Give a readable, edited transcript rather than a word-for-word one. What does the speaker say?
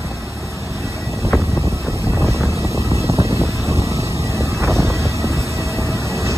(no speech)